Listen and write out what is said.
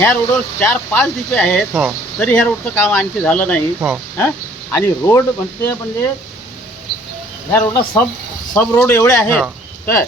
ह्या रोडवर 4-5 डीपे आहेत, तरी ह्या रोडचं काम आणखी झालं नाही. हा? आणि रोड म्हणजे म्हणजे ह्या रोडला सब सब रोड एवढे आहेत काय.